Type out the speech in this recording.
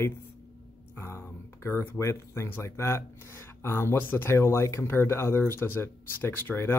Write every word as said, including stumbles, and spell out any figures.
Um, girth, width, things like that. Um, what's the tail like compared to others? Does it stick straight up?